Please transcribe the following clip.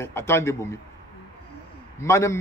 A ta nde bomi. Mane.